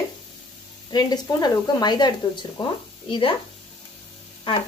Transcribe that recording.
2 spoon அளவுக்கு மைதா எடுத்து வச்சுருக்கோம். இதை ஆட்.